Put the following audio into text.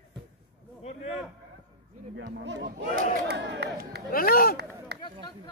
Διαμαντό.